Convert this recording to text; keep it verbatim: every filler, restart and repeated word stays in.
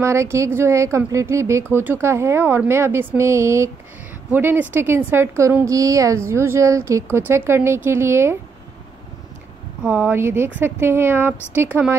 हमारा केक जो है कम्प्लीटली बेक हो चुका है और मैं अब इसमें एक wooden stick insert करूँगी as usual cake को चेक करने के लिए। और ये देख सकते हैं आप, स्टिक हमारी।